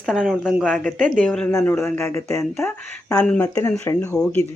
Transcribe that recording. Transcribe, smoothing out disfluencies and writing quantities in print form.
ದೇವಸ್ಥಾನ ನೋಡ್ದಂಗೂ ಆಗುತ್ತೆ, ದೇವರನ್ನ ನೋಡ್ದಂಗೆ ಆಗುತ್ತೆ ಅಂತ ನಾನು ಮತ್ತು ನನ್ನ ಫ್ರೆಂಡ್ ಹೋಗಿದ್ವಿ.